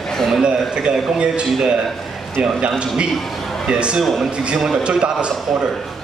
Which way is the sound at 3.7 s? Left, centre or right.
Right.